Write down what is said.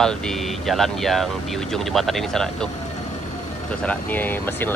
Di jalan yang di ujung jembatan ini sanak itu. Itu sanak, ini mesin.